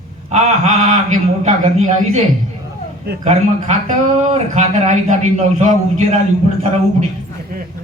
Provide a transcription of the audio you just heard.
આ હા કે મોટા ઘરની આવી છે, ઘરમાં ખાતર ખાતર આવી તારી 900 ઉજેરા ઉપડ તારા ઉપડી.